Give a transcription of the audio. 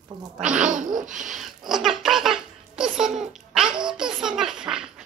Pongo para Y no puedo. Dicen, ahí dicen no.